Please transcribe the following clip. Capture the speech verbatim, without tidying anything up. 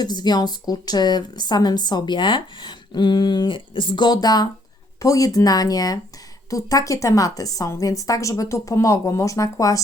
W związku, czy w samym sobie. Zgoda, pojednanie. Tu takie tematy są, więc tak, żeby tu pomogło, można kłaść.